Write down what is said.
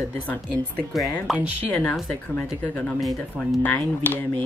This on Instagram, and she announced that Chromatica got nominated for 9 VMAs.